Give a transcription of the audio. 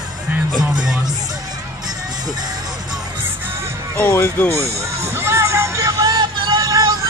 Hands on one. Owen's doing it. Come on, don't give up. It ain't over.